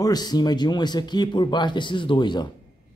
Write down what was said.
Por cima de um esse aqui, por baixo desses dois, ó.